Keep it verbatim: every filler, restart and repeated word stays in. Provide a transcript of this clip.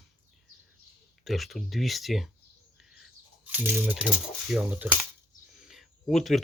Теж тут двісті міліметрів діаметр. Отвір.